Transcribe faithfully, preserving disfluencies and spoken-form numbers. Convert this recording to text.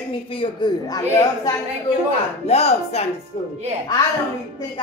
Me feel good. I Yeah, love Sunday thank you, school. I love Sunday school. Yeah. I don't even think.